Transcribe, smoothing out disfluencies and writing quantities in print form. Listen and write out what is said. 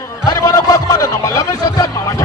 Ɛde bɔ no kɔ akɔma de number 11 sɛ 10 ma.